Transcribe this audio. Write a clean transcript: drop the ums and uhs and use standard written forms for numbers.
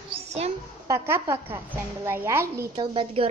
Всем пока-пока. С вами была я, Little Bad Girl.